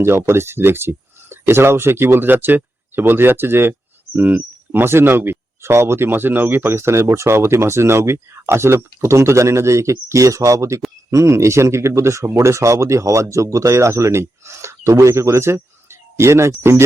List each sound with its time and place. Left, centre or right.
0.0 s speech: right